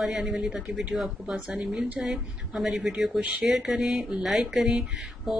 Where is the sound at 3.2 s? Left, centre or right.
Centre.